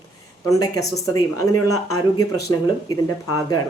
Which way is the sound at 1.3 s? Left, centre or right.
Left.